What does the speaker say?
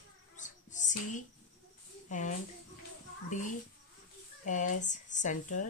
C and D as center.